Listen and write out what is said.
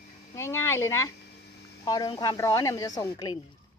ง่ายๆเลยนะ พอโดนความร้อนเนี่ยมันจะส่งกลิ่น